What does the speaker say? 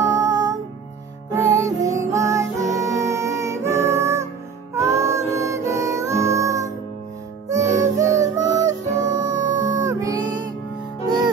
Praising my Savior all the day long. This is my story. This